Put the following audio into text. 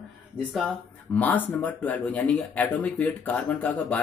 जिसका mass number 12 यानी atomic weight carbon का अगर 12।